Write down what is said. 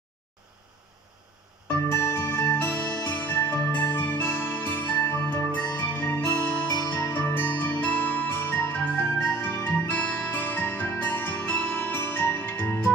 (no speech)